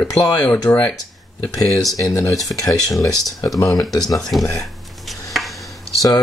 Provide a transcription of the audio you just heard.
Reply or a direct, it appears in the notification list. At the moment, there's nothing there. So